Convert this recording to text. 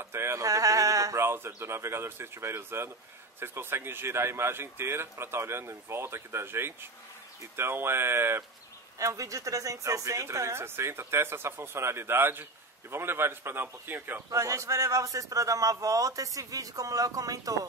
Tela, ou dependendo do browser, do navegador que vocês estiverem usando, vocês conseguem girar a imagem inteira para estar olhando em volta aqui da gente. Então é um vídeo 360, é um vídeo 360, né? Testa essa funcionalidade. E vamos levar eles para dar um pouquinho aqui, ó. Bom, a gente vai levar vocês para dar uma volta. Esse vídeo, como o Léo comentou,